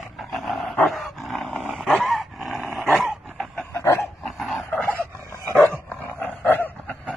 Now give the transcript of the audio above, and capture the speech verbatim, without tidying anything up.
(no speech)